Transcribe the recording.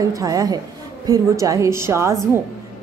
उठाया है, फिर वो चाहे शाज हों।